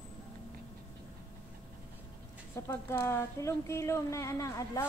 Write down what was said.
Sa pagka kilom-kilom na anang adlaw.